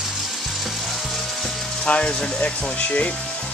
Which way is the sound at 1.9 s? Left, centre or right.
Left.